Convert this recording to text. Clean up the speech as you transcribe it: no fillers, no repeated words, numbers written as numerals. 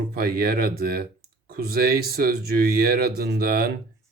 Avrupa yer adı, kuzey sözcüğü yer adından.